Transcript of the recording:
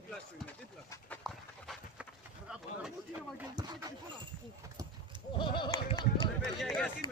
Δίπλα σου είμαι, δίπλα σου. Παιδιά, γιατί.